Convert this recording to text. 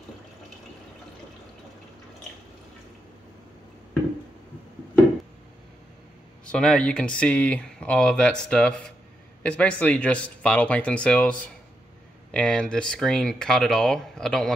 So now you can see all of that stuff. It's basically just phytoplankton cells, and the screen caught it all. I don't want